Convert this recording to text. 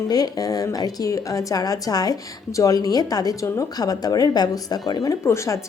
আর কি যারা যায় জল নিয়ে তাদের জন্য খাবার দাবারের ব্যবস্থা করে, মানে প্রসাদ।